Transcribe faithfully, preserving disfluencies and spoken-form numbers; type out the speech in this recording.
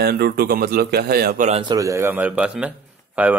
N root two का मतलब क्या है, यहाँ पर आंसर हो जाएगा हमारे पास में फाइव।